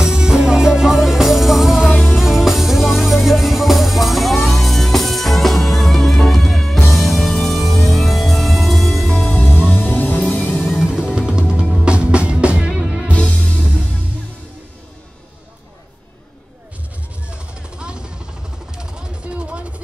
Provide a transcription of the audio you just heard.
Me not take away your weapon. Me not take your evil weapon. No. 1, 2, 1, 2.